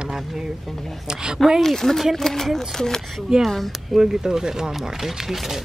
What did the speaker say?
Wait, mechanical pencil. Yeah. We'll get those at Walmart. They're cheap.